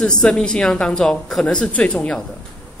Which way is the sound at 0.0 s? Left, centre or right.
Centre.